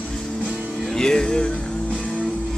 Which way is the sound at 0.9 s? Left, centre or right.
Centre.